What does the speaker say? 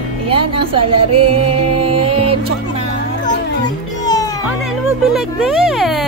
Yan ang salarin. Chok na. Oh, it will be like this.